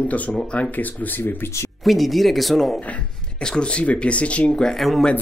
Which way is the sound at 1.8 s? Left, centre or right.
Centre.